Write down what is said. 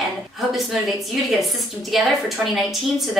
And I hope this motivates you to get a system together for 2019 so that